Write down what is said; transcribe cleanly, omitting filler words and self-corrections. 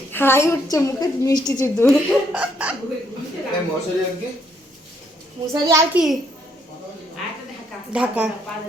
High উঠছে মুখে মিষ্টি চুদু। মশারি আর কি? মশারি আর কি? ঢাকা।